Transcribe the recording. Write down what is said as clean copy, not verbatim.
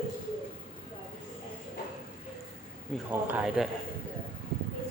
มีของขายด้วย